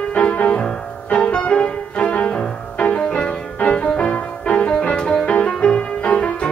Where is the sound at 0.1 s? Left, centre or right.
Left.